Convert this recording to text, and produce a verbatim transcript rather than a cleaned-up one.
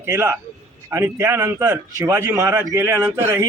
केला आणि त्यानंतर शिवाजी महाराज गेल्यानंतरही.